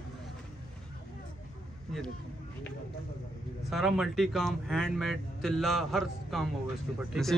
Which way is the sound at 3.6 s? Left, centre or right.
Centre.